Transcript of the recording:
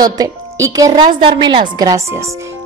Y querrás darme las gracias.